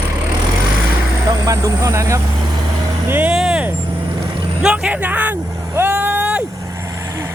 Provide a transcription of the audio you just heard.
ต้องบ้านดุงเท่านั้นครับ นี่ ยกเห็นยังเฮ้ย